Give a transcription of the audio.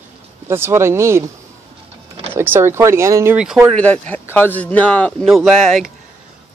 That's what I need. So I can start recording, and a new recorder that causes no lag.